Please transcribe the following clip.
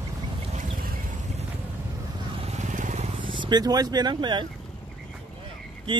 ស្ពានឈ្មោះស្ពានហ្នឹងភ្លេចហើយ។